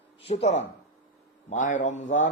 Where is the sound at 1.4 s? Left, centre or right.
Left.